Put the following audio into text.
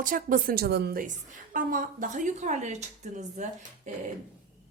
Alçak basınç alanındayız. Ama daha yukarılara çıktığınızda